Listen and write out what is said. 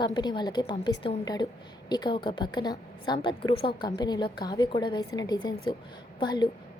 Company వాళ్ళకి పంపిస్తూ ఉంటాడు. ఇక ఒక పక్కన సంపత్ గ్రూప్ ఆఫ్ కంపెనీలో కావ్య కూడా వేసిన డిజైన్స్ వాళ్ళు.